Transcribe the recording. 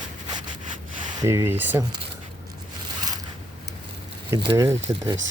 І 8. І 9, і 10.